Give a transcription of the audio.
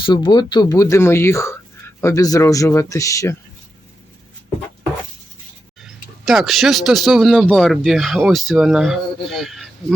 Суботу будемо їх обезрожувати ще. Так, що стосовно Барбі, ось вона.